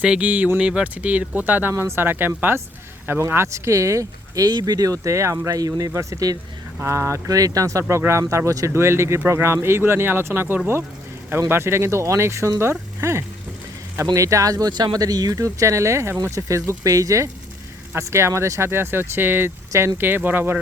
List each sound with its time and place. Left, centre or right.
0.0 s speech: centre; by 6.3 s right
6.8 s speech: right
7.3 s speech: right
13.0 s a sound: right
13.9 s speech: right
14.7 s speech: right